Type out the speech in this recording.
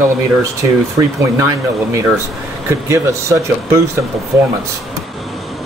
Millimeters to 3.9 millimeters could give us such a boost in performance.